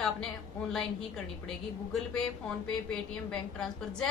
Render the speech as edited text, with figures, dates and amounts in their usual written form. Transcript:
आपने ऑनलाइन ही करनी पड़ेगी। गूगल पे, फोन पे, Paytm, bank transfer.